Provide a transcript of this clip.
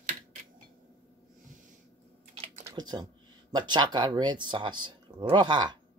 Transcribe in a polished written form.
Put some machaca red sauce. Roja.